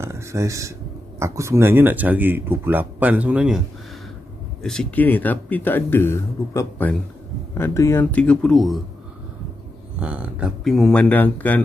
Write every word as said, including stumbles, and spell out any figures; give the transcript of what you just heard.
Saiz aku sebenarnya nak cari dua puluh lapan sebenarnya S C K ni, tapi tak ada dua puluh lapan, ada yang tiga puluh dua. Ha, tapi memandangkan